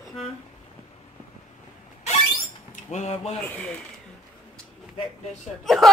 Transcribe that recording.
Huh? What happened? That shirt.